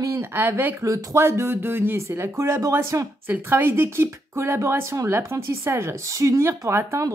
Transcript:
Avec le 3 de denier, c'est la collaboration, c'est le travail d'équipe, collaboration, l'apprentissage, s'unir pour atteindre.